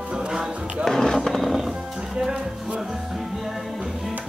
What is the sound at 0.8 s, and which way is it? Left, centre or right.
Skateboard, centre.